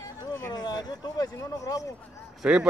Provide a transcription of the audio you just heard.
Súbemelo a YouTube, si no, no grabo. Sí,